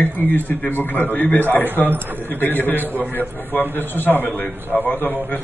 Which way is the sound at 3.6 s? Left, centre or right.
Right.